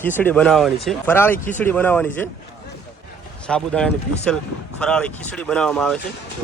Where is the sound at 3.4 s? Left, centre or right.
Centre.